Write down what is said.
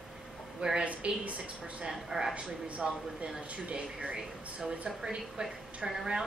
Whereas 86% are actually resolved within a 2-day period. So it's a pretty quick turnaround.